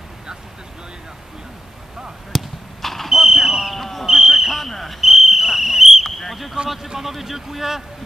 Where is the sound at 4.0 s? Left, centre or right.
Centre.